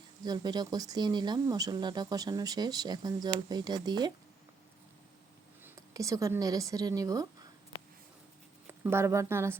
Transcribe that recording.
জলপাইটা কষলিয়ে নিলাম, মশলাটা কষানো শেষ। এখন জলপাইটা দিয়ে কিছুক্ষণ নেড়ে ছেড়ে নিব, বারবার নাড়া।